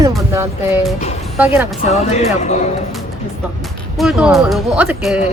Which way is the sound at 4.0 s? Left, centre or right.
Centre.